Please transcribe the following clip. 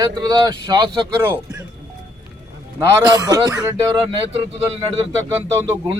ಕ್ಷೇತ್ರದ ಶಾಸಕರು ನಾರಾ ಭರತ್ ರೆಡ್ಡಿ ಅವರ ನೇತೃತ್ವದಲ್ಲಿ ನಡೆದಿರ್ತಕ್ಕಂಥ ಒಂದು.